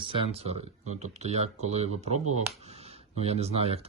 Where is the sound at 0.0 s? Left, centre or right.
Centre.